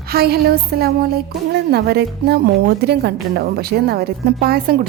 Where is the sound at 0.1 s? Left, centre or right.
Right.